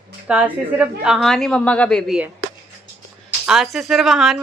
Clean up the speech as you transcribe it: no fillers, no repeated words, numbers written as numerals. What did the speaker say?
तो आज से सिर्फ आहान ही मम्मा का बेबी है, आज से सिर्फ आहान।